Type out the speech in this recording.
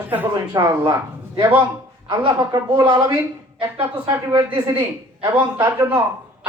চেষ্টা করবো ইনশাআল্লাহ। এবং আল্লাহ পাক রব্বুল আলামিন একটা তো সার্টিফিকেট দিয়েছেনই, এবং তার জন্য।